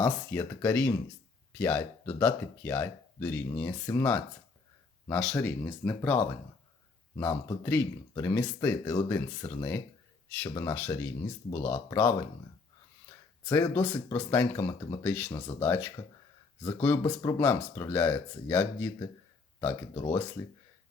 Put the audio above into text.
У нас є така рівність. 5 додати 5 дорівнює 17. Наша рівність неправильна. Нам потрібно перемістити один сірник, щоб наша рівність була правильною. Це є досить простенька математична задачка, з якою без проблем справляються як діти, так і дорослі.